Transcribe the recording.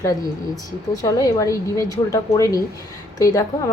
দিয়ে দিয়েছি। তো চলো এবার এই ডিমের ঝোলটা করে নিই। তো এই দেখো।